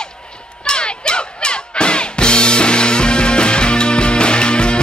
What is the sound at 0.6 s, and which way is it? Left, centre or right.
Music, left.